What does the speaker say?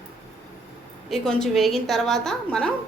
ఇవి కొంచెం వేగిన తర్వాత మనం